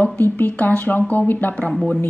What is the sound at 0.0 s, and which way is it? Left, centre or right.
A woman's voice, left.